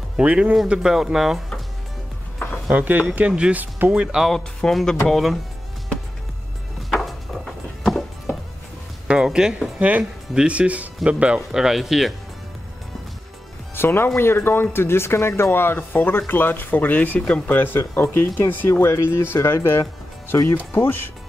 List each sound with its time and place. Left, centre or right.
0.2 s speech: right
0.7 s speech: centre
2.7 s speech: right
4.6 s speech: centre
6.9 s music: centre
9.0 s speech: centre
9.8 s speech: right
11.5 s speech: centre
13.7 s speech: left
18.7 s speech: left